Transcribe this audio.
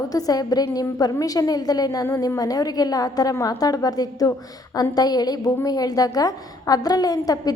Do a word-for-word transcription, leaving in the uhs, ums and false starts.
ಹೌದು ಸಾಹೇಬ್ರೆ, ನಿಮ್ಮ ಪರ್ಮಿಷನ್ ಇಲ್ದಲೇ ನಾನು ನಿಮ್ಮ ಮನೆಯವರಿಗೆಲ್ಲ ಆ ಥರ ಮಾತಾಡಬಾರ್ದಿತ್ತು ಅಂತ ಹೇಳಿ ಭೂಮಿ ಹೇಳಿದಾಗ, ಅದರಲ್ಲೇನು ತಪ್ಪಿದೆ?